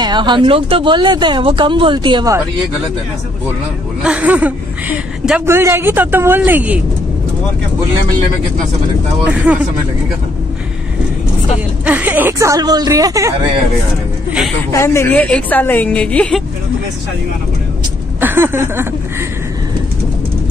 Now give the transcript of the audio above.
हम लोग तो बोल लेते हैं, वो कम बोलती है बहुत। पर ये गलत है ना, बोलना बोलना। जब घुल जाएगी तब तो बोल लेगी। और क्या, घुलने मिलने में कितना समय लगता है और कितना समय लगेगा? एक साल बोल रही है। अरे अरे अरे, तो देखिए एक साल लगेंगे कि। फिर तो तुम्हें शादी में आना पड़ेगा।